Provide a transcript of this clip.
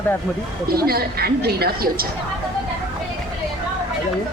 आतमध्ये. Cleaner and greener future.